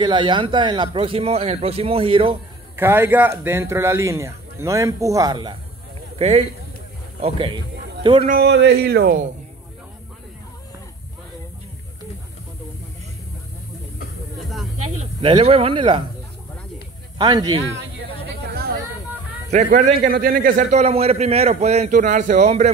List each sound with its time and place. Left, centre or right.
0.0 s speech: centre
2.7 s a man's voice: centre
8.3 s speech: right
14.4 s a sound: centre
15.2 s speech: right
17.2 s speech: centre
18.4 s a sound: right
19.5 s a man's voice: right